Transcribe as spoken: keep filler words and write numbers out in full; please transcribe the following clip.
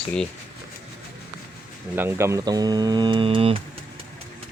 Sige. Langgam na tong.